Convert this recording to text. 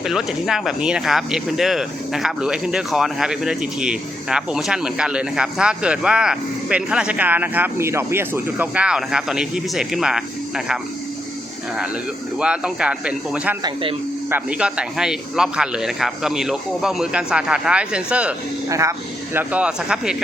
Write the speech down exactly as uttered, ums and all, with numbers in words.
เป็นรถเจ็ดที่นั่งแบบนี้นะครับ Xpander นะครับหรือ Xpander Cross นะครับ Xpander จี ที นะครับโปรโมชั่นเหมือนกันเลยนะครับ ถ้าเกิดว่าเป็นข้าราชการนะครับมีดอกเบี้ย ศูนย์จุดเก้าเก้า นะครับตอนนี้ที่พิเศษขึ้นมานะครับ อ่าหรือหรือว่าต้องการเป็นโปรโมชั่นแต่งเต็มแบบนี้ก็แต่งให้รอบคันเลยนะครับ ก็มีโลโก้เบ้ามือกันสาดถาดท้ายเซ็นเซอร์นะครับ แล้วก็scuff plate.